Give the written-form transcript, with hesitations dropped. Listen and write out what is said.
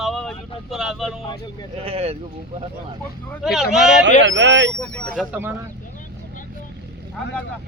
YouTube પર આવવાનું. એ તમારા બે બધા તમારા.